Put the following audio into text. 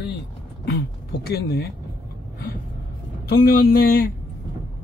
복귀했네. 동료 왔네.